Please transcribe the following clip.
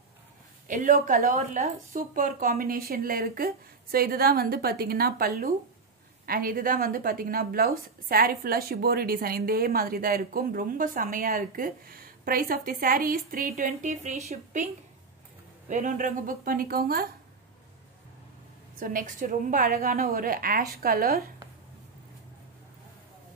Yellow கலரில் super காம்பினேஷனில் இருக்குது. ஸோ இதுதான் வந்து பார்த்தீங்கன்னா பல்லு அண்ட் இதுதான் வந்து பார்த்தீங்கன்னா ப்ளவுஸ். சாரீ ஃபுல்லாக ஷிபோரி டிசைன் இதே மாதிரி தான் இருக்கும். ரொம்ப செமையாக இருக்குது. Price of the saree is 320, free shipping. வேணுன்றவங்க புக் பண்ணிக்கோங்க. ஸோ நெக்ஸ்ட் ரொம்ப அழகான ஒரு ஆஷ் கலர்.